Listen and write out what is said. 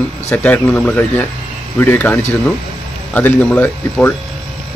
സെറ്റായിട്ടുണ്ട്. നമ്മൾ കഴിഞ്ഞ വീഡിയോ കാണിച്ചിരുന്നു. അതിൽ നമ്മൾ ഇപ്പോൾ